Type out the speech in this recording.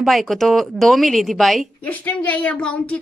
भाई को तो दो मिली थी भाई। इस टाइम ये बाउंटी।